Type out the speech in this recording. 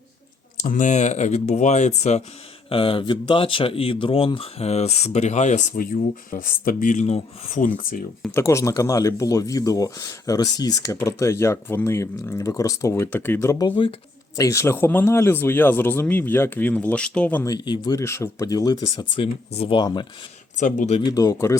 Не відбувається віддача, і дрон зберігає свою стабільну функцію. Також на каналі було відео російське про те, як вони використовують такий дробовик. І шляхом аналізу я зрозумів, як він влаштований, і вирішив поділитися цим з вами. Це буде відео корисно.